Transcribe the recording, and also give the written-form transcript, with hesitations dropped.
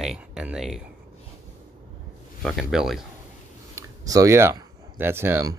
And they fucking Billies. So yeah, that's him.